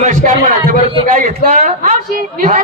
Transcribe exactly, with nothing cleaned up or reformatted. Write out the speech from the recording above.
नमस्कार म्हणायचं. बरं, तू काय घेतलं? मावशी, मी.